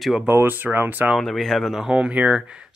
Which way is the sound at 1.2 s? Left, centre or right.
Centre.